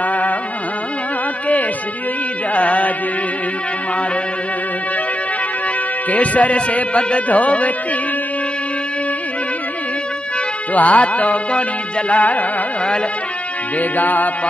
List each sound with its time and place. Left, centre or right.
0.0 s music: left
2.5 s speech: left
6.0 s speech: left
10.7 s speech: left
13.7 s music: left